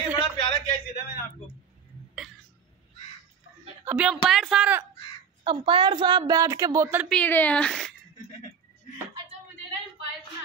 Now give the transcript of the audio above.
बड़ा प्यारा कैच दिया मैंने आपको। अभी अंपायर साहब बैठ के बोतल पी रहे हैं। अच्छा, मुझे ना अंपायर।